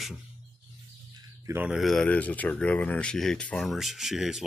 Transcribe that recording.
If you don't know who that is, it's our governor. She hates farmers. She hates